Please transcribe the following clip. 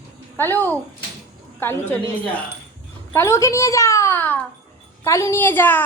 কালু, কালু চলে যা, কালু ওকে নিয়ে যা, কালু নিয়ে যা।